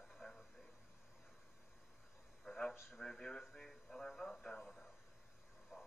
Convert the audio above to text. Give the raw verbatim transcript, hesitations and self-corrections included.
Time with me. Perhaps you may be with me when I'm not down and out.